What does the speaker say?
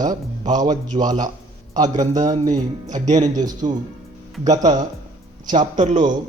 భావజ్వాల ఆ గ్రంథాన్ని అధ్యయనం చేస్తూ గత చాప్టర్లో